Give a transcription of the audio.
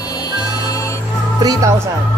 3,000.